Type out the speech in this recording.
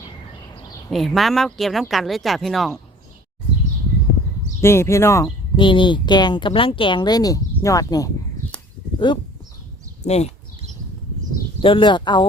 นี่มาเก็บนำกันเลยจ้ะพี่น้อง นี่พี่น้อง นี่นี่แกงกำลังแกงเลยนี่ยอดนี่ อึ๊บ นี่ เดี๋ยวเลือกเอา